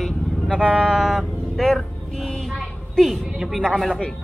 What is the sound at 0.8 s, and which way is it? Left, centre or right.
A woman's voice, centre.